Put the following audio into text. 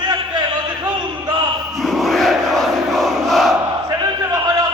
Cumhuriyet ve vazife uğrunda. Cumhuriyet ve vazife uğrunda. Seve seve hayatını.